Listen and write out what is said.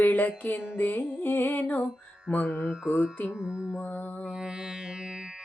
ಬೆಳಕೆಂದೇನೋ Mankutimma.